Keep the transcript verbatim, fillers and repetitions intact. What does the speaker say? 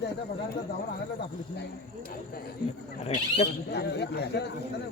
अरे.